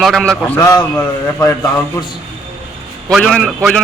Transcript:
মামলা টামলা করছে? আমরা এফআইআর দাখল করছি। কয়জনের?